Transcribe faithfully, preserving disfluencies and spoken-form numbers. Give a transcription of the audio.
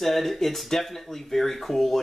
Said, it's definitely very cool.